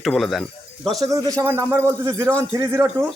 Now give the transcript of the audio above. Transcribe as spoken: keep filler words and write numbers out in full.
একটু বলে দেন। দর্শকের উদ্দেশ্যে আমার নাম্বার বলতেছি zero one three zero two.